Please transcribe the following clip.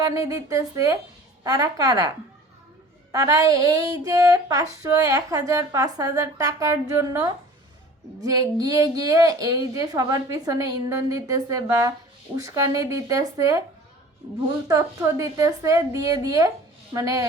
দিতেছে, তারা কারা? তারা এই যে 500, 1000, 5000 টাকার জন্য যে গিয়ে গিয়ে এই যে সবার পিছনে ইন্ধন দিতেছে বা উস্কানি দিতেছে, ভুল তথ্য দিতেছে, দিয়ে দিয়ে মানে।